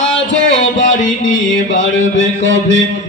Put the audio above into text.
আজও বাড়ি নিয়ে বাড়বে কবে?